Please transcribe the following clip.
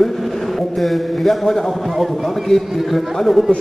Und wir werden heute auch ein paar Autogramme geben. Wir können alle.